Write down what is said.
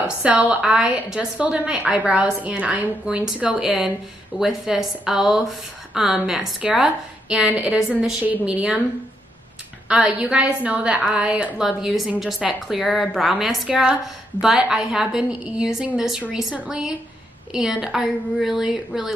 So I just filled in my eyebrows and I'm going to go in with this e.l.f. Mascara, and it is in the shade medium. You guys know that I love using just that clear brow mascara, but I have been using this recently and I really, really